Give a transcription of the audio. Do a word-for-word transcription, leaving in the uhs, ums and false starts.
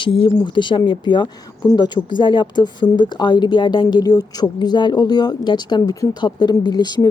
Şeyi muhteşem yapıyor. Bunu da çok güzel yaptı. Fındık ayrı bir yerden geliyor. Çok güzel oluyor. Gerçekten bütün tatların birleşimi.